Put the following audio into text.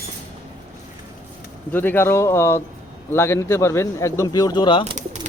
যদি কারো লাগে নিতে পারবেন, একদম পিওর জোড়া।